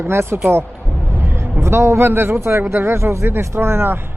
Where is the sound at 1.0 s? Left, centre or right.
Right.